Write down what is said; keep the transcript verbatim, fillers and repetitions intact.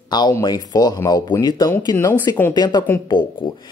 Alma informa ao bonitão que não se contenta com pouco.